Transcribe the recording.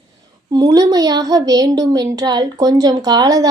முழுமையாக வேண்டுமென்றால் கொஞ்சம்.